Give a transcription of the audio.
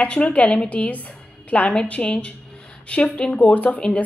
Natural calamities, climate change, shift in course of Indus.